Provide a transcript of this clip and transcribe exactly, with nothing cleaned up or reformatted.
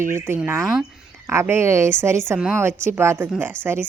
இழுத்திங்கன்னா அப்படியே சரிசமமாக வச்சு பார்த்துக்குங்க. சரி.